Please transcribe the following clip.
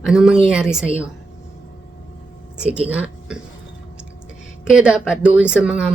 Anong mangyayari sa'yo? Sige nga. Kaya dapat doon sa mga